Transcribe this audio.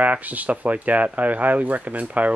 Cracks and stuff like that. I highly recommend